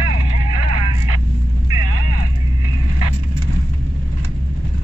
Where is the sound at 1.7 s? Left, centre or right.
Right.